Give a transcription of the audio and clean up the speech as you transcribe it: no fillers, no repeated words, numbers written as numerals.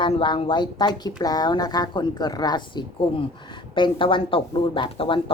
ารย์วางไว้ใต้คลิปแล้วนะคะ คนเกิดราศีกุม เป็นตะวันตกดูแบบตะวันตก